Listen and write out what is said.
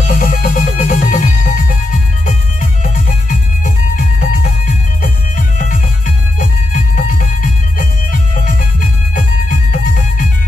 (no speech)